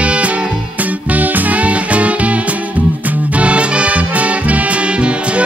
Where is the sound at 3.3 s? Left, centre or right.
Right.